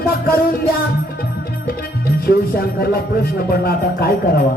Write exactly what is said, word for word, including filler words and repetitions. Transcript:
करून द्या. शिवशंकरला प्रश्न पडला, आता काय करावा?